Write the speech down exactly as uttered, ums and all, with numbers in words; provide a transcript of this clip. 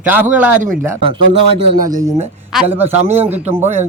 സ്റ്റാഫുകളാരുമില്ല, സ്വന്തമായിട്ട് തന്നെ ചെയ്യുന്നത്. ചിലപ്പോൾ സമയം കിട്ടുമ്പോൾ.